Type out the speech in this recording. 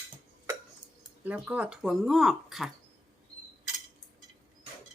แล้วก็ถั่วงอกค่ะ